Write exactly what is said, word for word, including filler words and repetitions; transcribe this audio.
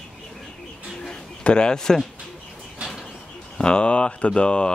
Тереси? Ох, то да.